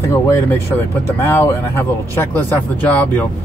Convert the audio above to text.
Think of a way to make sure they put them out, and I have a little checklist after the job, you know,